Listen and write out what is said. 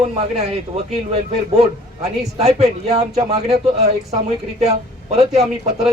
मागण्या आहेत, वकील वेलफेअर बोर्ड आणि स्टायपेंड, या आमच्या मागण्या एक सामूहिकरित्या परत आम्ही पत्र.